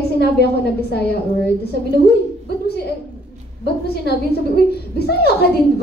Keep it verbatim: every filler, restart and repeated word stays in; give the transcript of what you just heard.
Sinabi ako na Bisaya word. Tapos sabi na, "Huy, ba't mo, si eh, ba't mo sinabi yun?" Sabi, "Uy, Bisaya ka din ba?"